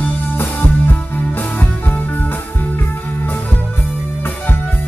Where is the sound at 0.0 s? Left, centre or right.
Left.